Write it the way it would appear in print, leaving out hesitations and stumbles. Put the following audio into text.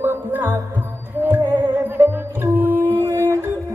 มาผลักเทพเป็นผี